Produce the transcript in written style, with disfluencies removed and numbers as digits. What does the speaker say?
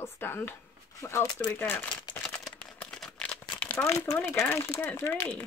Stand. What else do we get? Value for money, guys, you get three.